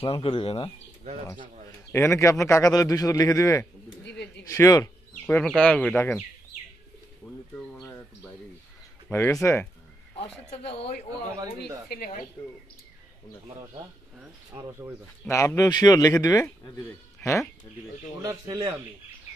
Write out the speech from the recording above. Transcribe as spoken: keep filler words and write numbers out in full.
স্নান করে দিবে না? এখানে কি আপনার কাকা তাহলে দুইশো লিখে দিবে? শিওর? কই আপনার কাকা কই ডাকেন। উনি তো মনে হয় একটু বাইরে গেছে। বাইরে গেছে? না আপনিও শিওর লিখে দিবে? হ্যাঁ, ওনার ছেলে আমি।